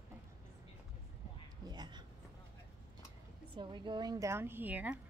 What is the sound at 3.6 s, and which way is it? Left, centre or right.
A woman's voice, centre.